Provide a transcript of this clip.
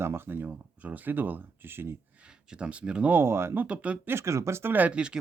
Замах на нього вже розслідували чи ще ні? Чи там Смірнова. Ну, тобто, я ж кажу, представляють ліжки.